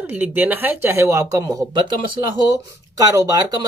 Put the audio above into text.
लिख देना है, चाहे वो आपका मोहब्बत का मसला हो, कारोबार का।